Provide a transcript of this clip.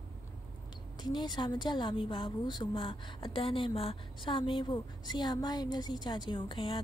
ဒီနေ့စာမကျက်လာမိပါဘူးဆိုမှအတန်းထဲမှာစာမေးဖို့ဆရာမရဲ့မျက်စိကျခြင်းကိုခံရ။